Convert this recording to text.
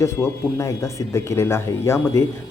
वर्चस्व पुन्हा एकदा सिद्ध केलेलं आहे. यामध्ये.